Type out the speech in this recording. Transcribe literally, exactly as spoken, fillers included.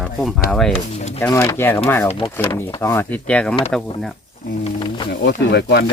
คุ้มผาไว้จังน้อยแกก็มาดอกบ่เกินนี่สองอาทิตย์แกก็มาตะบุญแล้ว อืมโอ้ซื้อไว้ก่อน